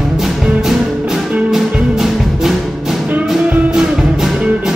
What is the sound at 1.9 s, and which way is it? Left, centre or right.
Music, centre.